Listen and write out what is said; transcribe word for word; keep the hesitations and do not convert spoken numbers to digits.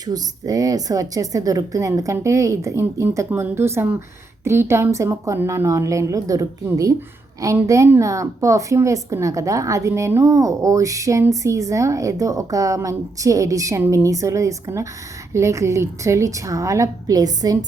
చూస్తే, సర్చ్ చేస్తే దొరుకుతుంది. ఎందుకంటే ఇది ఇంతకుముందు some three times ఏమో కొన్నాను ఆన్లైన్లో, దొరికింది. And then perfume వేసుకున్నా కదా, అది నేను ఓషన్ సీజ్ ఏదో ఒక మంచి ఎడిషన్ మినీసోలో తీసుకున్నా. లైక్ లిటరలీ చాలా ప్లెసెంట్.